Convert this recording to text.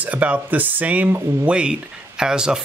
About the same weight as a